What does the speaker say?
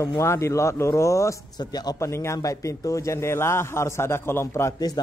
Semua di lot lurus, setiap openingan baik pintu, jendela harus ada kolom praktis dan.